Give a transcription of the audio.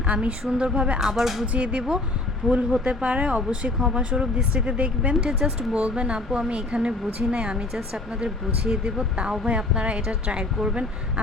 আমি সুন্দরভাবে আবার বুঝিয়ে দিব, ভুল হতে পারে, অবশ্যই ক্ষমাস্বরূপ দৃষ্টিতে দেখবেন। এটা জাস্ট বলবেন আপু আমি এখানে বুঝি নাই, আমি জাস্ট আপনাদের বুঝিয়ে দিব। তাও ভাই আপনারা এটা ট্রাই করবেন।